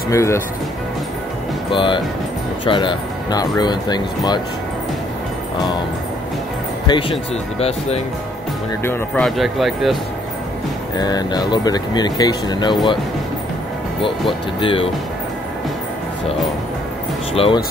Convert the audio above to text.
Smoothest, but we'll try to not ruin things much. Patience is the best thing when you're doing a project like this, and a little bit of communication to know what to do. So slow and